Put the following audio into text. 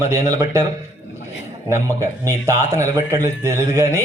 అది ఏం నిలబెట్టారు? నిమ్మకాయ. మీ తాత నిలబెట్టాడు తెలియదు కానీ.